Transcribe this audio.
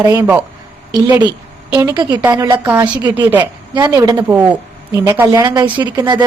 പറയുമ്പോ, ഇല്ലടി, എനിക്ക് കിട്ടാനുള്ള കാശ് കിട്ടിയിട്ട് ഞാൻ ഇവിടുന്ന് പോവൂ. നിന്നെ കല്യാണം കഴിച്ചിരിക്കുന്നത്.